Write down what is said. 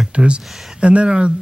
Factors. And there are